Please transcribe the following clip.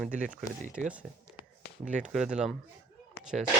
Delete করে দিই, ঠিক আছে? ডিলিট করে দিলাম, শেষ।